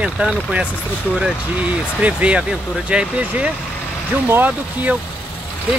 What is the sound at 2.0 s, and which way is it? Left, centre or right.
Speech, centre.